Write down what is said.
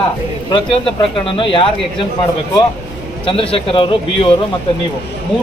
ಪ್ರತಿಯೊಂದು ಪ್ರಕರಣನೂ ಯಾರಿಗೆ ಎಕ್ಸೆಂಪ್ಟ್ ಮಾಡಬೇಕು, ಚಂದ್ರಶೇಖರ್ ಅವರು, ಬಿ ಅವರು ಮತ್ತು ನೀವು ಮೂರು.